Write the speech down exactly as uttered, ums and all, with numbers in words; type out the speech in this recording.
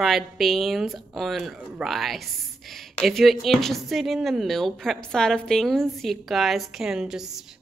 Fried beans on rice. If you're interested in the meal prep side of things, you guys can just